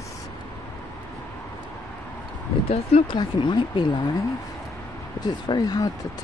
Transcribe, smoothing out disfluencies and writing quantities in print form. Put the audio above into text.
It does look like it might be live, but it's very hard to